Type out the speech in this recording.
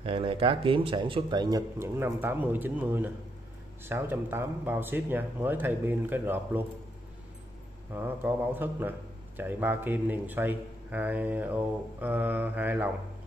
Hàng này cá kiếm sản xuất tại Nhật những năm 80 90 nè, 680 bao ship nha, mới thay pin cái rộp luôn. Đó, có báo thức nè, chạy ba kim niềng xoay, hai ô, hai lòng.